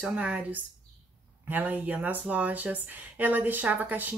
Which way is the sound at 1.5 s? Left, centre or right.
Right.